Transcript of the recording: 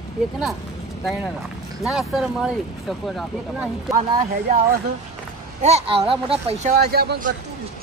એકના? ત્રણ. ના સર, મળી. સપોર્ટ આપો. એકના ના હેજા આવે છે. એ આવડા મોટા પૈસા વાળા છે, પણ ગતું.